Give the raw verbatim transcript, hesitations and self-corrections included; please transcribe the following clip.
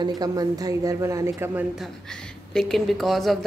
बनाने का मन था, इधर बनाने का मन था, लेकिन because of.